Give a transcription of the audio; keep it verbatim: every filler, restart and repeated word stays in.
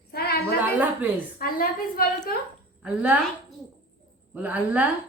Sir. বলো আল্লাহ হাফেজ। আল্লাহ হাফেজ বলো তো। আল্লাহ বলো, আল্লাহ।